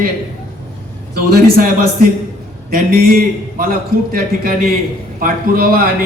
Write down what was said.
चौधरी साहेब असतील, त्यांनीही मला खूप त्या ठिकाणी पाठपुरावा आणि.